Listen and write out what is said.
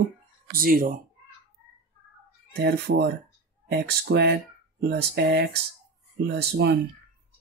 0. Therefore, x square plus x plus 1.